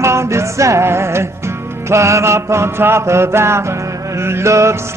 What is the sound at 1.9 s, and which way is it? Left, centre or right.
Mantra, right.